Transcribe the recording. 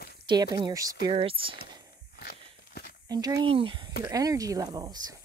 Dampen your spirits and drain your energy levels.